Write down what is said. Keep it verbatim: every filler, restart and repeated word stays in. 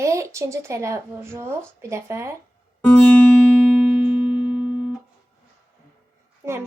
İkinci telə vururuq bir dəfə. Nə?